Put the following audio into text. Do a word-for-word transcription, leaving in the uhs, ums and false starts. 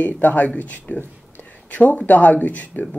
Daha güçlü. Çok daha güçlü.